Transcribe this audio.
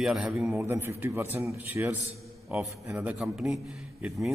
We are having more than 50% shares of another company, it means.